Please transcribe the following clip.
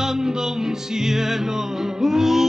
Un cielo.